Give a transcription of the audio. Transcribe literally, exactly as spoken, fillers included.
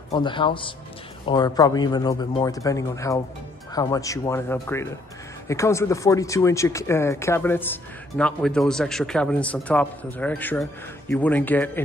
on the house, or probably even a little bit more depending on how, how much you want it upgraded. It comes with the forty-two inch uh, cabinets, not with those extra cabinets on top. Those are extra. You wouldn't get any.